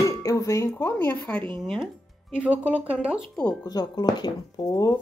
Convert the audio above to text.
Eu venho com a minha farinha e vou colocando aos poucos, ó. Coloquei um pouco.